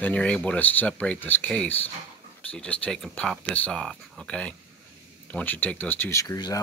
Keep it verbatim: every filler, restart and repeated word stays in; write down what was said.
Then you're able to separate this case. So you just take and pop this off, okay? Once you take those two screws out.